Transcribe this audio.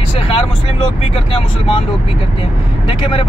इसे खैर मुस्लिम लोग भी करते हैं, मुसलमान लोग भी करते हैं। देखिए मेरे।